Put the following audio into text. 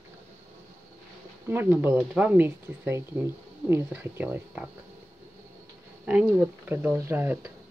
Можно было два вместе соединить. Мне захотелось так. Они вот продолжают.